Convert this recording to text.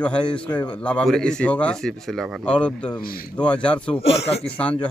जो है इसके लाभान्वित होगा। इसी से लाभान्वित। और 2000 से ऊपर का किसान जो।